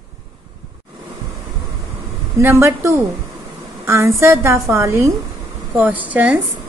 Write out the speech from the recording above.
Number 2. Answer the following questions.